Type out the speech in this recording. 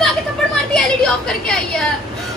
आके थप्पड़ मारती, एलईडी ऑफ करके आई है।